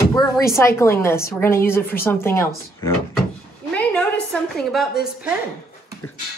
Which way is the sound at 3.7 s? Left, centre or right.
Centre.